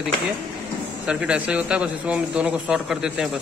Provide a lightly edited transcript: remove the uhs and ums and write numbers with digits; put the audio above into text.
देखिए सर्किट ऐसा ही होता है, बस इसको हम दोनों को शॉर्ट कर देते हैं बस।